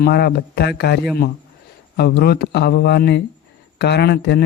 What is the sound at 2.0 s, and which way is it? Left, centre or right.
Speech, left.